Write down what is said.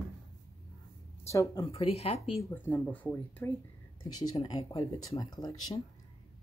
So I'm pretty happy with number 43. I think she's going to add quite a bit to my collection.